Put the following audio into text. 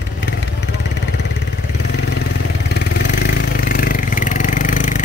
(no speech)